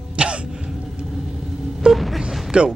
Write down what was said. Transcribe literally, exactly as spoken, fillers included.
Boop. Go,